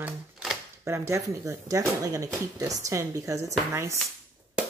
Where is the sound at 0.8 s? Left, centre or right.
Right.